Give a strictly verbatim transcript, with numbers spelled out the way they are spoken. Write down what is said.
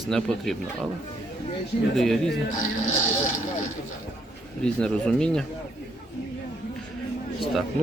Не потрібно, але люди є різні, різне розуміння. Ось так. Ну,